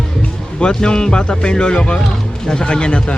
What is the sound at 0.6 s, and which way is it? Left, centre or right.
Speech, left.